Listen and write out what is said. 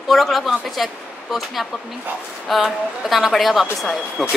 4 o'clock वहाँ पे check post में आपको अपनी बताना पड़ेगा वापस आए।